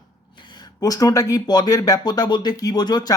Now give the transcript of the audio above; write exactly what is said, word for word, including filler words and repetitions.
প্রশ্নটা কি? পদের ব্যাপ্যতা বলতে কি বোঝো?